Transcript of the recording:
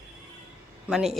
মানে।